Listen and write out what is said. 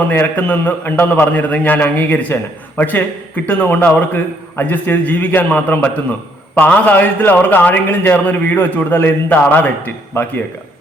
വന്ന് ഇറക്കുന്നെന്ന് ഉണ്ടെന്ന് പറഞ്ഞിരുന്നെങ്കിൽ ഞാൻ അംഗീകരിച്ചേനെ. പക്ഷേ കിട്ടുന്നതുകൊണ്ട് അവർക്ക് അഡ്ജസ്റ്റ് ചെയ്ത് ജീവിക്കാൻ മാത്രം പറ്റുന്നു. അപ്പൊ ആ സാഹചര്യത്തിൽ അവർക്ക് ആരെങ്കിലും ചേർന്നൊരു വീട് വെച്ചു കൊടുത്താൽ എന്താടാ തെറ്റ്? ബാക്കിയൊക്കെ.